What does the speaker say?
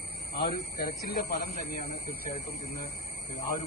ആ ഒരു തെരച്ചിലിന്റെ ഫലം തന്നെയാണ് തീർച്ചയായിട്ടും ഇന്ന് ആ ഒരു.